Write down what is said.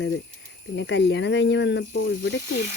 പിന്നെ കല്യാണം കഴിഞ്ഞ് വന്നപ്പോൾ ഇവിടെ കൂടുതൽ.